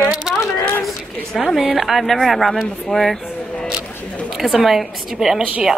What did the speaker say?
Ramen. Ramen. I've never had ramen before because of my stupid MSG.